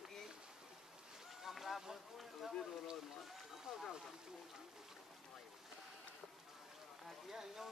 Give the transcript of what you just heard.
កាមេរ៉ាមើល វារយមក។